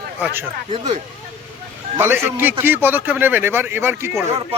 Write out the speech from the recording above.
আচ্ছা, কিন্তু তাহলে কি কি পদক্ষেপ নেবেন এবার? এবার কি করবেন?